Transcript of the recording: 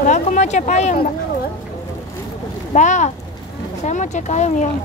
Mbak, aku mau cek payung, Mbak. Mbak, saya mau cek payung ya.